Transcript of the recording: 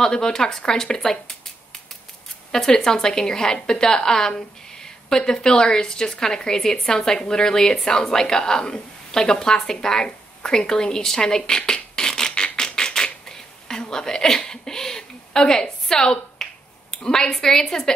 The Botox crunch, but it's like, that's what it sounds like in your head. But the filler is just kind of crazy. It sounds like, literally, it sounds like a plastic bag crinkling each time. Like, I love it. Okay, so my experience has been,